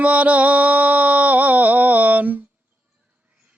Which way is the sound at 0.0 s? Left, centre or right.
Right.